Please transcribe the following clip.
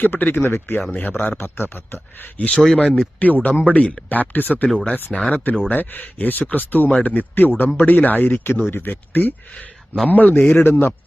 പ്പെട്ടിരിക്കുന്ന വ്യക്തിയാണ്. ഹെബ്രായർ 10:10. ഈശോയുമായി നിത്യ ഉടമ്പടിയിൽ, ബാപ്റ്റിസത്തിലൂടെ, സ്നാനത്തിലൂടെ യേശുക്രിസ്തുവുമായിട്ട് നിത്യ ഉടമ്പടിയിലായിരിക്കുന്ന ഒരു വ്യക്തി നമ്മൾ നേരിടുന്ന